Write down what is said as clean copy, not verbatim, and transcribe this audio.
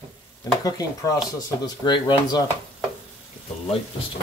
In the cooking process of this great Runza, get the light just a